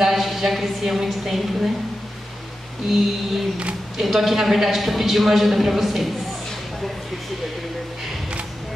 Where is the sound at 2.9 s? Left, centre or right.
Centre.